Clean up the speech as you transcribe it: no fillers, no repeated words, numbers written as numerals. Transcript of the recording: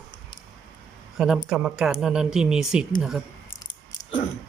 คณะกรรมการเท่านั้นที่มีสิทธิ์นะครับ